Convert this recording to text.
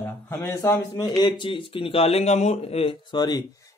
हमेशा हम इसमें एक चीज की निकालेंगे, सॉरी।